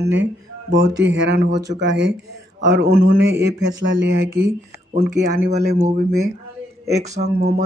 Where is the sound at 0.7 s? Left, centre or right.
Right.